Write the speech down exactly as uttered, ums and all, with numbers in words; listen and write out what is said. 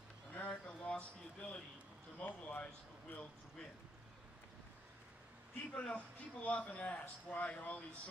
America lost the ability to mobilize the will to win. People, people often ask why all these